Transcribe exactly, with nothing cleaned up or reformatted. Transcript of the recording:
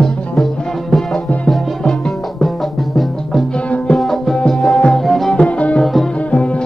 (no speech)